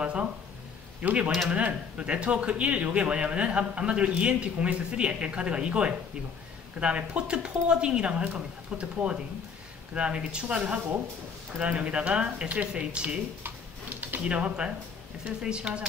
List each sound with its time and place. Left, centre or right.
1.0 s speech: right
13.4 s a sound: right
14.2 s speech: centre